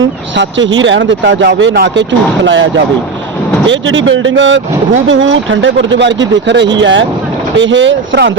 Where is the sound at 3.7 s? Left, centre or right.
Right.